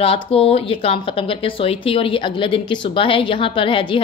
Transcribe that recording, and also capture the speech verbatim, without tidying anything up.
रात को ये काम ख़त्म करके सोई थी और ये अगले दिन की सुबह है। यहाँ पर है जी।